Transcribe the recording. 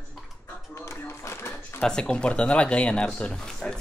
Tá se comportando, ela ganha, né, Arthur?